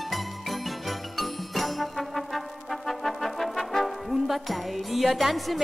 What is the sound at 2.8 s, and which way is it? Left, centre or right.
Brass instrument, centre.